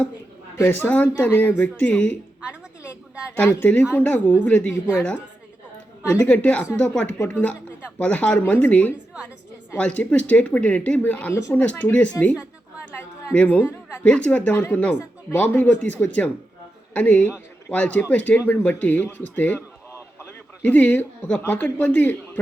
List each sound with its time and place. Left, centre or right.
0.5 s a man's voice: left
0.9 s speech: centre
3.7 s speech: left
6.1 s a man's voice: centre
13.3 s a man's voice: centre